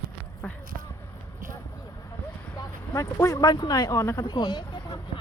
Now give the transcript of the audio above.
ไป บ้านอุ้ยบ้านคุณนายออนนะคะทุกคน